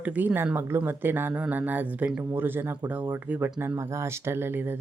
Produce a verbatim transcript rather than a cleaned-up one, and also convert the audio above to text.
ಹೊರಟ್ವಿ. ನನ್ನ ಮಗಳು ಮತ್ತು ನಾನು, ನನ್ನ ಹಸ್ಬೆಂಡು ಮೂರು ಜನ ಕೂಡ ಹೊರಟ್ವಿ. ಬಟ್ ನನ್ನ ಮಗ ಹಾಸ್ಟೆಲಲ್ಲಿ ಇರೋದು.